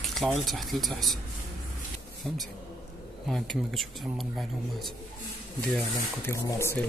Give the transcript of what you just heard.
كيطلعوا لتحت لتحت، فهمتي؟ المهم كما كتشوف تعمر المعلومات ديالك وديال المرسل.